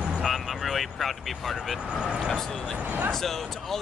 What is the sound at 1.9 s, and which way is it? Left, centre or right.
Speech, right.